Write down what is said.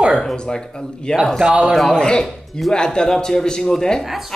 It was like, yeah, a dollar more. Hey, you add that up to every single day? That's